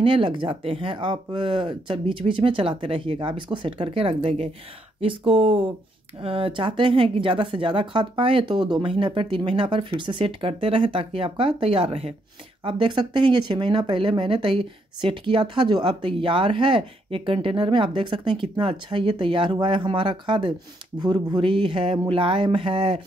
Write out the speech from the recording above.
लग जाते हैं। आप बीच बीच में चलाते रहिएगा। आप इसको सेट करके रख देंगे। इसको चाहते हैं कि ज़्यादा से ज़्यादा खाद पाएँ तो 2 महीना पर 3 महीना पर फिर से सेट करते रहें ताकि आपका तैयार रहे। आप देख सकते हैं ये 6 महीना पहले मैंने सेट किया था जो अब तैयार है एक कंटेनर में। आप देख सकते हैं कितना अच्छा ये तैयार हुआ है हमारा खाद, भुरभुरी है, मुलायम है।